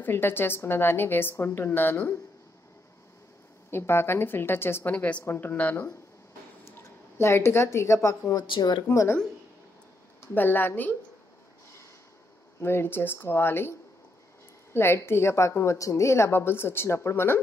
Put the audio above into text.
Filter చేసుకున్న దాన్ని వేసుకుంటున్నాను. ఈ పాకాన్ని ఫిల్టర్ చేసుకొని వేసుకుంటున్నాను. లైట్గా తీగ పాకం వచ్చే వరకు మనం బెల్లాన్ని వేడి చేసుకోవాలి. లైట్ తీగ పాకం వచ్చింది. ఇలా బబుల్స్ వచ్చినప్పుడు మనం